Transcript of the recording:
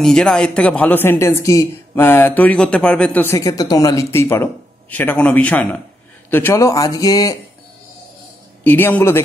নিজেরা এর থেকে ভালো সেন্টেন্স কি তৈরি করতে পারবে, তো সেক্ষেত্রে তোমরা লিখতেই পারো, সেটা কোনো বিষয় নয়। তো চলো আজকে ইডিয়ামগুলো দেখে।